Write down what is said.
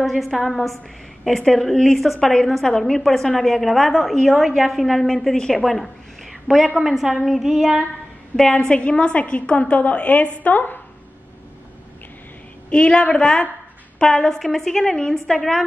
Ya estábamos listos para irnos a dormir, por eso no había grabado. Y hoy ya finalmente dije, bueno, voy a comenzar mi día. Vean, seguimos aquí con todo esto. Y la verdad, para los que me siguen en Instagram,